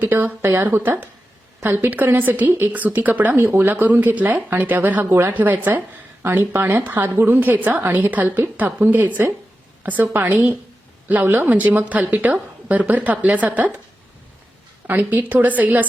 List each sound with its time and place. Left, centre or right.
0.0 s a woman's voice: right
14.8 s a woman's voice: right